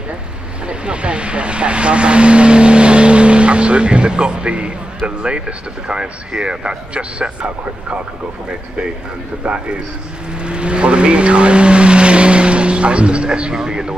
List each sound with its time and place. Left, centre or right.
0.7 s speech: right
9.4 s speech: right
10.4 s vehicle: right